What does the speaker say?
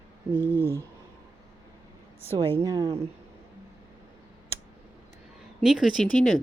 นี่ สวยงาม นี่คือชิ้นที่1